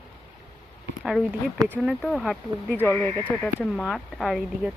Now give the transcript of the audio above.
আর ওইদিকে পেছনে তো হাঁটু অব্দি জল হয়ে গেছে, ওটা হচ্ছে মাঠ। আর এইদিকে।